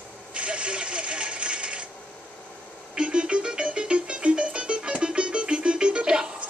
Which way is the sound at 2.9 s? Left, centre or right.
Right.